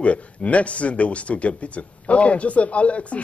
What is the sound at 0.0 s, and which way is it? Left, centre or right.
Speech, left.